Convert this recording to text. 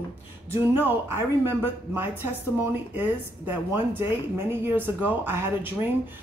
Do know, I remember my testimony is that one day, many years ago, I had a dream.